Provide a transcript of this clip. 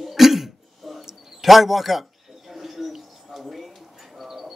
Ty, walk up.